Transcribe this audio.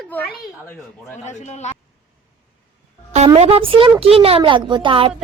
আমরা ভাবছিলাম কি নাম রাখবো, তারপর।